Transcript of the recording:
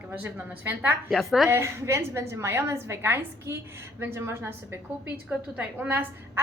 Warzywną na święta. Jasne? Więc będzie majonez wegański, będzie można sobie kupić go tutaj u nas.